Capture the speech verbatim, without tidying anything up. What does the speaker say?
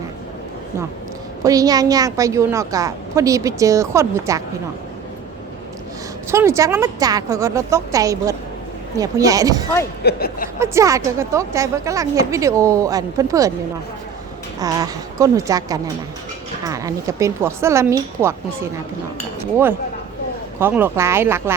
เนาะพอดีย่างๆไปอยู่เนาะก็พอดีไปเจอคนหูจักพี่น้อง คนหูจักแล้วมาจาดข่อยก็ตกใจเบิด เนี่ยพ่อใหญ่ เฮ้ย มาจาดข่อยก็ตกใจเบิดกำลังเฮ็ดวิดีโออันเพิ่นๆอยู่เนาะ อ่าคนหูจักกันน่ะนะอ่าอันนี้ก็เป็นพวกเซรามิกพวกจังซี่นะพี่น้องก็โอ้ย ของหลากหลายหลากหลาย